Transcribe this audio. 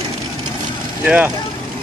Yeah.